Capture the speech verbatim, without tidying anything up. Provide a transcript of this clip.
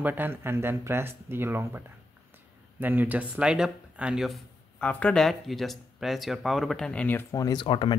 Button and then press the long button. Then you just slide up, and your after that you just press your power button and your phone is automatic.